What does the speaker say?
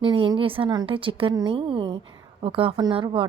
నేను ఏం చేశానంటే చికెన్ని ఒక half an hour.